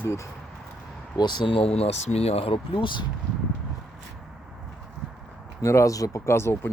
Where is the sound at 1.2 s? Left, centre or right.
Left.